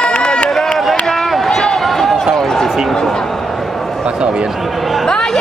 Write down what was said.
Venga, Gerard, venga. Ha pasado 25. Ha pasado bien.